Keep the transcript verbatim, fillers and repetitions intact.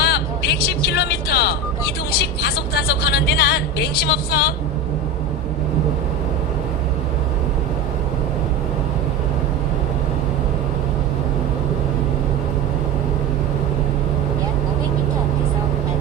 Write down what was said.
백십 킬로미터 이동식 과속 단속하는 데는 맹심 없어. 약 오백 미터 앞에서.